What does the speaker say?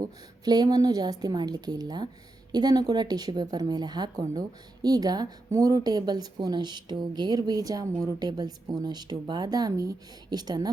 ಫ್ಲೇಮನ್ನು ಜಾಸ್ತಿ ಮಾಡಲಿಕ್ಕೆ ಇಲ್ಲ. ಇದನ್ನು ಕೂಡ ಟಿಶ್ಯೂ ಪೇಪರ್ ಮೇಲೆ ಹಾಕ್ಕೊಂಡು ಈಗ 3 ಟೇಬಲ್ ಸ್ಪೂನಷ್ಟು ಗೇರು ಬೀಜ, 3 ಟೇಬಲ್ ಸ್ಪೂನಷ್ಟು ಬಾದಾಮಿ ಇಷ್ಟನ್ನು.